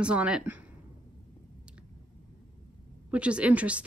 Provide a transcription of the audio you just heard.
On it, which is interesting.